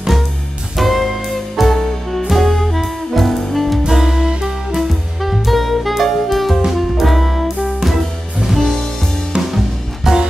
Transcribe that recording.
(no speech)